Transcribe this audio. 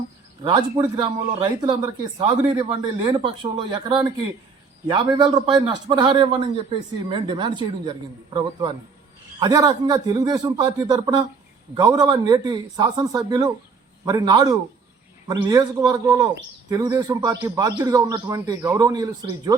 రాజపూడి గ్రామంలో రైతులందరికీ సాగునీరు ఇవ్వండి, లేని పక్షంలో ఎకరానికి 50,000 రూపాయలు నష్టపరిహారం ఇవ్వండి అని చెప్పేసి మేము డిమాండ్ చేయడం జరిగింది ప్రభుత్వాన్ని. అదే రకంగా తెలుగుదేశం పార్టీ తరపున గౌరవ నేటి శాసనసభ్యులు, మరి నాడు మరి నియోజకవర్గంలో తెలుగుదేశం పార్టీ బాధ్యుడిగా ఉన్నటువంటి గౌరవనీయులు శ్రీ జ్యోతి